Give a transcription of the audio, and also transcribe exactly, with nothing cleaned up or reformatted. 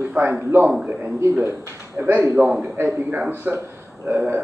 We find long and even very long epigrams uh,